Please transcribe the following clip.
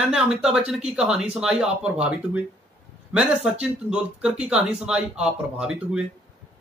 मैंने अमिताभ बच्चन की कहानी सुनाई, आप प्रभावित हुए। मैंने सचिन तेंदुलकर की कहानी सुनाई, आप प्रभावित हुए।